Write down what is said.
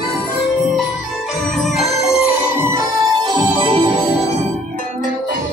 (no speech)